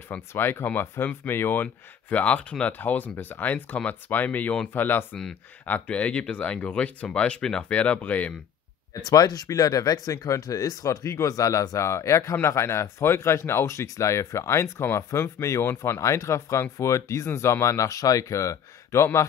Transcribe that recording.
Von 2,5 Millionen für 800.000 bis 1,2 Millionen verlassen. Aktuell gibt es ein Gerücht zum Beispiel nach Werder Bremen. Der zweite Spieler, der wechseln könnte, ist Rodrigo Zalazar. Er kam nach einer erfolgreichen Aufstiegsleihe für 1,5 Millionen von Eintracht Frankfurt diesen Sommer nach Schalke. Dort macht